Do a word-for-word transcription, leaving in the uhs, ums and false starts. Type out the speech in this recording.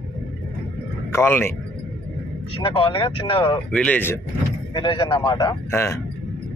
Colony, చిన్న కాలనీగా చిన్న village village అన్నమాట. ఆ.